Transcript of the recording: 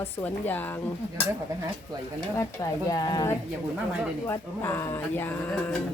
สวนยาง เดี๋ยวขอไปหาสวยกันเด้อ วัดป่ายาง อย่าบุญมากมายเลยนี่ วัดป่ายาง